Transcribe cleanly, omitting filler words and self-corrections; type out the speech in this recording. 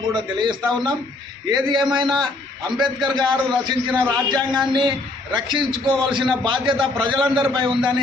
కూడా తెలియజేస్తూ ఉన్నాం. ఏది ఏమైనా అంబేద్కర్ గారు రచించిన రాజ్యాంగాన్ని రక్షించుకోవాల్సిన బాధ్యత ప్రజలందరిపై ఉందని.